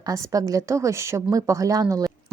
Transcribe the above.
Аспект для того, щоб ми поглянули.